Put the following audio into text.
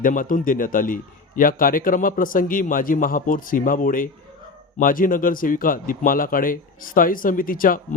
माध्यमातून देण्यात आली. या कार्यक्रमाप्रसंगी माजी महापौर सीमा बोडे, माजी नगरसेविका दीपमाला काळे, स्थायी समितीच्या.